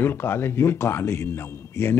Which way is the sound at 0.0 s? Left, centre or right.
Left.